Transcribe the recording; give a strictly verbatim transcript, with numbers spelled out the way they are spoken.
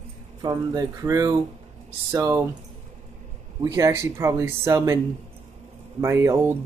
from the crew, so we can actually probably summon my old.